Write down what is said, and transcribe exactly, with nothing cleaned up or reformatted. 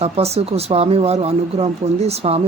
తపస్సుకు స్వామివారు అనుగ్రహం పొంది స్వామి.